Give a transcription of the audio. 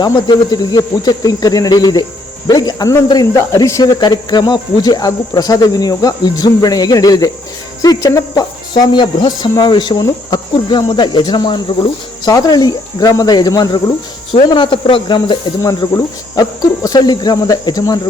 ಗ್ರಾಮ ದೇವತೆಗಳಿಗೆ ಪೂಜಾ ಕೈಂಕರ್ಯ ನಡೆಯಲಿದೆ. ಬೆಳಗ್ಗೆ 11ರಿಂದ ಹರಿಸೇವೆ ಕಾರ್ಯಕ್ರಮ, ಪೂಜೆ ಹಾಗೂ ಪ್ರಸಾದ ವಿನಿಯೋಗ ವಿಜೃಂಭಣೆಯಾಗಿ ನಡೆಯಲಿದೆ. ಶ್ರೀ ಚೆನ್ನಪ್ಪ ಸ್ವಾಮಿಯ ಬೃಹತ್ ಸಮಾವೇಶವನ್ನು ಅಕ್ಕೂರ್ ಗ್ರಾಮದ ಯಜಮಾನರುಗಳು, ಸಾದರಹಳ್ಳಿ ಗ್ರಾಮದ ಯಜಮಾನರುಗಳು, ಸೋಮನಾಥಪುರ ಗ್ರಾಮದ ಯಜಮಾನರುಗಳು, ಅಕ್ಕೂರ್ ಹೊಸಳ್ಳಿ ಗ್ರಾಮದ ಯಜಮಾನರುಗಳು.